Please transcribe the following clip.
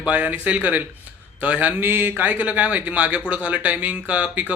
Bye आणि sale करेल. तर ह्यांनी काय केलं काय माहिती, मागे पुढं झालं टायमिंग का पिकअप.